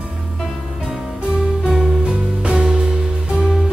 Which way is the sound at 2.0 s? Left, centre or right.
Right.